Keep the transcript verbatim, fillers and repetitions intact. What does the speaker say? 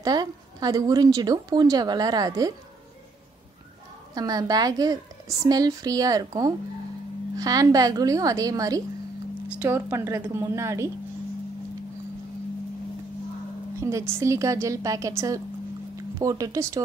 அது உறிஞ்சிடும், பூஞ்சை வளராது. நம்ம பேகு ஸ்மெல் ஃப்ரீயாக இருக்கும். ஹேண்ட்பேக்குலேயும் அதே மாதிரி ஸ்டோர் பண்ணுறதுக்கு முன்னாடி இந்த சிலிக்கா ஜெல் பேக்கெட்ஸை போட்டுட்டு ஸ்டோர்.